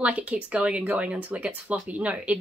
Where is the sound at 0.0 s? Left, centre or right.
Right.